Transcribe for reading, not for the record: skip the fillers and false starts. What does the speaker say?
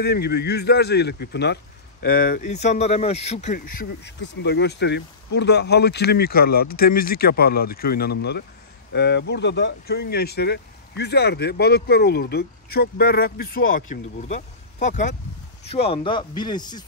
Dediğim gibi yüzlerce yıllık bir pınar. İnsanlar hemen şu kısmı da göstereyim. Burada halı kilim yıkarlardı, temizlik yaparlardı köyün hanımları. Burada da köyün gençleri yüzerdi, balıklar olurdu. Çok berrak bir su hakimdi burada. Fakat şu anda bilinçsiz.